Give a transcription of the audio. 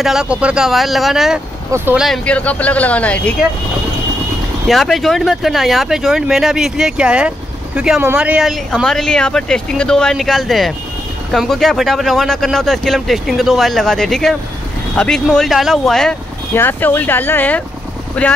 डाला कॉपर का वायर लगाना है और 16 एम्पियर का प्लग लगाना है, ठीक है। यहाँ पे जॉइंट मत करना, यहाँ पे जॉइंट मैंने अभी इसलिए किया है क्योंकि हम हमारे लिए यहाँ पर टेस्टिंग के दो वायर निकालते हैं, तो हमको क्या फटाफट रवाना करना होता है, इसके लिए हम टेस्टिंग के दो वायर लगाते हैं, ठीक है। अभी इसमें ऑयल डाला हुआ है, यहाँ से ऑयल डालना है और यहाँ।